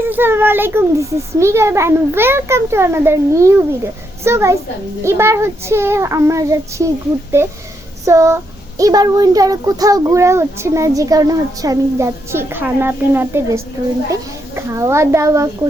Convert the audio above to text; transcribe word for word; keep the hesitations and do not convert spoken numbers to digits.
আসসালামু আলাইকুম, this is me Garba and welcome to another new video. So guys, এবার হচ্ছে আমরা যাচ্ছি ঘুরতে। সো এবার উইন্টারে কোথাও ঘোরা হচ্ছে না, যে কারণে হচ্ছে আমি যাচ্ছি খানা পিনাতে, রেস্টুরেন্টে খাওয়া দাওয়া।